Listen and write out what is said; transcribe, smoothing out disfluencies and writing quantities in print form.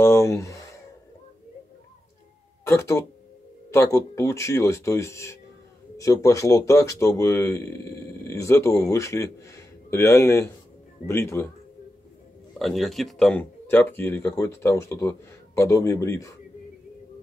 Как-то вот так вот получилось, то есть все пошло так, чтобы из этого вышли реальные бритвы, а не какие-то там тяпки или какое-то там что-то подобие бритв.